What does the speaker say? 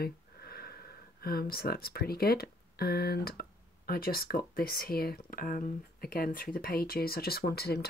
So that's pretty good. And I just got this here again through the pages. I just wanted him to